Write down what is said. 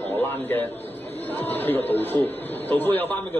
荷蘭嘅呢個道夫，道夫有翻嘅。